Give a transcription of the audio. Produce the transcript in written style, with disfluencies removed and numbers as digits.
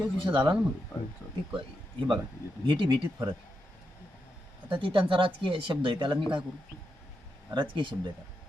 तोच विषय झाला ना मग. ते हे बघा, भेटी भेटीत फरक. आता ते त्यांचा राजकीय शब्द आहे, त्याला मी काय करू? राजकीय शब्द आहे त्याला.